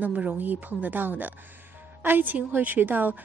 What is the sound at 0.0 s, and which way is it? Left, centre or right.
A woman's voice, centre.